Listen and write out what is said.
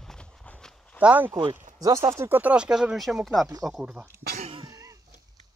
Tankuj. Zostaw tylko troszkę, żebym się mógł napić. O kurwa.